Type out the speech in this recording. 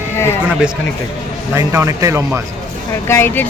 একটু না, বেশ খানিকটাই, লাইনটা অনেকটাই লম্বা আছে। আর গাইডের।